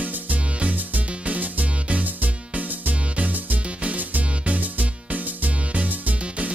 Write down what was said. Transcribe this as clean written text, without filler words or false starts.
(no speech)